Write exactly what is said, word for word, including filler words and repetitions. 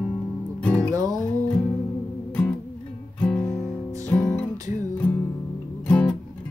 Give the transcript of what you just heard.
Be lonesome too.